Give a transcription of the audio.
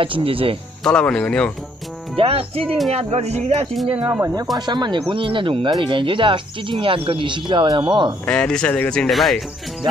चिन्डे चाहिँ। तँलाई भनेको नि हौ। अस्तिदेखि याद गरिसक्यो, चिन्डे नभने कसम भनेको नि ढुङ्गाले हिर्काइदिन्छु। अस्तिदेखि याद गरिसक्यो अब म। ए रिसाइदिएको चिन्डे भाइ।